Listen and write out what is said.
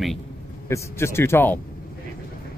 Me. It's just too tall.